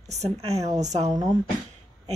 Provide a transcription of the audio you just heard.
some owls on them.